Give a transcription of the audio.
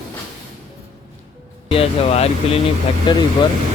ગયા છે wire cleaning factory પર.